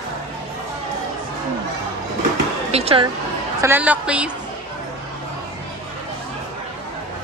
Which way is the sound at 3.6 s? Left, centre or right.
Centre.